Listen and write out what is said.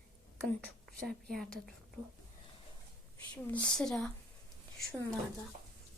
Bakın, çok güzel bir yerde durdu. Şimdi sıra şunlarda.